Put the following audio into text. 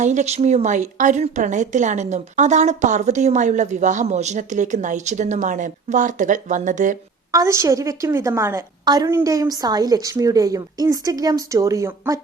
സായി ലക്ഷ്മിയുമായി അരുൺ പ്രണയത്തിലാണെന്നും അതാണ് പാർവതിയുമായുള്ള വിവാഹമോചനത്തിലേക്ക് നയിച്ചതെന്നുമാണ് വാർത്തകൾ വന്നത്. അത് ശരിവെക്കും വിധമാണ് അരുണിന്റെയും സായി ലക്ഷ്മിയുടെയും ഇൻസ്റ്റഗ്രാം സ്റ്റോറിയും.